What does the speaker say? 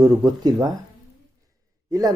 ಗೊತ್ತಿಲ್ವಾ? ಇಲ್ಲ.